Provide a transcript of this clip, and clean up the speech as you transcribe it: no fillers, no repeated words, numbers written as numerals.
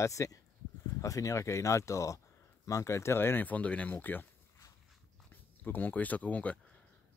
Ragazzi, va a finire che in alto manca il terreno e in fondo viene mucchio. Poi comunque, visto che comunque